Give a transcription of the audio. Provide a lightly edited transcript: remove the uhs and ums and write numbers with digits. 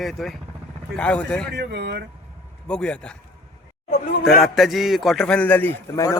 येतोय, काय होतंय बघूया आता. तर आत्ता जी क्वार्टर फायनल झाली तर मॅन.